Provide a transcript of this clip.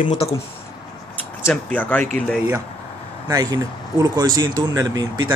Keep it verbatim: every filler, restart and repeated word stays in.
Muuta kuin tsemppiä kaikille ja näihin ulkoisiin tunnelmiin. Pitää.